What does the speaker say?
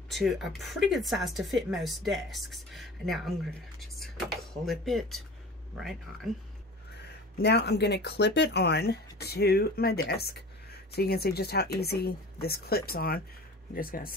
to a pretty good size to fit most desks. And now I'm going to just clip it right on. Now I'm going to clip it on to my desk so you can see just how easy this clips on. I'm just going to